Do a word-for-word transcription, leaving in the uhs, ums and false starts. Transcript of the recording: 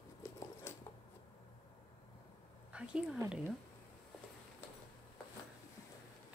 鍵があるよ。